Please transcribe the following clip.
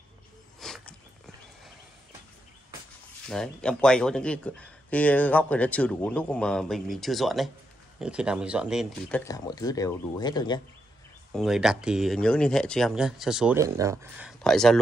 Đấy, em quay có những cái góc này nó chưa đủ lúc mà mình chưa dọn đấy. Nhưng khi nào mình dọn lên thì tất cả mọi thứ đều đủ hết rồi nhé. Mọi người đặt thì nhớ liên hệ cho em nhé, cho số điện thoại Zalo.